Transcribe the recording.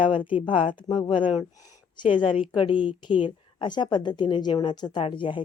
त्यावरती भात, मग वरण, शेजारी कढी, खीर अशा पद्धतीने जेवणाचं ताट जे आहे.